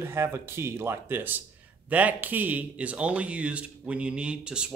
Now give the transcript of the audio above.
Have a key like this. That key is only used when you need to swap.